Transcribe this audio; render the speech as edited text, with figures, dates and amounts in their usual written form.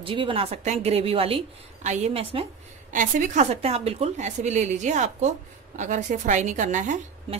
सब्जी भी बना सकते हैं ग्रेवी वाली। आइए मैं इसमें ऐसे भी खा सकते हैं आप, बिल्कुल ऐसे भी ले लीजिए। आपको अगर इसे फ्राई नहीं करना है, मैं।